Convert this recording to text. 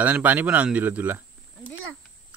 दादाने पाणी पण आणून दिलं तुला. दिलं.